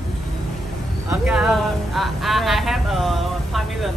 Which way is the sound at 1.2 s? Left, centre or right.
Centre.